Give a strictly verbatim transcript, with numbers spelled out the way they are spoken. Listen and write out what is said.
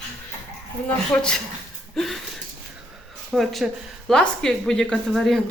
Вона хоче, хоче ласки, як будь-яка тварина.